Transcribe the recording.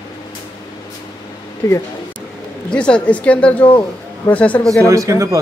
ठीक है जी सर, इसके अंदर जो प्रोसेसर वगैरह इसके अंदर।